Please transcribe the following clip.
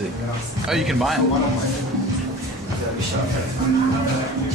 Oh, you can buy them.